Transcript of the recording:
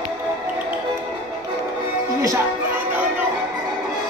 Je l'échappe. Non, non, non.